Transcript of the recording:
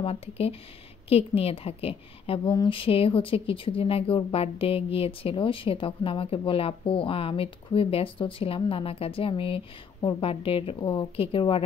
আমার থেকে কেক নিয়ে থাকে। এবং সে হচ্ছে কিছুদিন আগে ওর বার্থডে গিয়েছিল, সে তখন আমাকে বলে, আপু আমি খুবই ব্যস্ত ছিলাম নানা কাজে, আমি ওর বার্থডের ও কেকের অর্ডার।